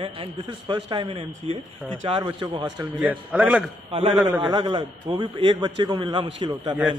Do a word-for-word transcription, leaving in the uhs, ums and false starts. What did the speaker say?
And this is first time in M C A कि चार बच्चों को हॉस्टल मिले। Yes, अलग अलग। अलग अलग अलग अलग, वो भी एक बच्चे को मिलना मुश्किल होता था।